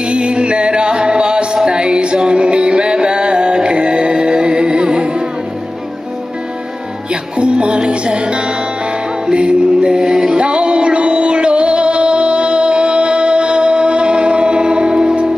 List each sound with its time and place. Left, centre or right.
0.0 s music: right
7.3 s music: right
9.3 s mantra: right
10.3 s music: right